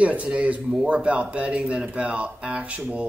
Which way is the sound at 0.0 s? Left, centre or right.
Right.